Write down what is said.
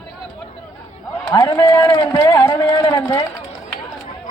அருமையான வந்து, அருமையான வந்து.